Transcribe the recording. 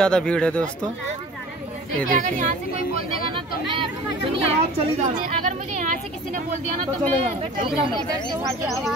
ज़्यादा भीड़ है दोस्तों, ये देखिए। यहाँ से कोई बोल देगा ना तो मैं, अगर मुझे यहाँ से किसी ने बोल दिया ना तो मैं चली जाऊंगी इधर से।